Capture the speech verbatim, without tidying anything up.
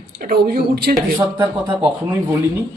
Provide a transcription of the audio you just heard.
একটা অভিযোগ উঠছে। সত্তার কথা কখনোই বলিনি।